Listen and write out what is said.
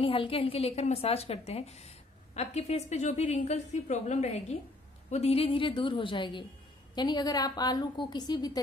हल्के हल्के लेकर मसाज करते हैं, आपके फेस पे जो भी रिंकल्स की प्रॉब्लम रहेगी वो धीरे धीरे दूर हो जाएगी। यानी अगर आप आलू को किसी भी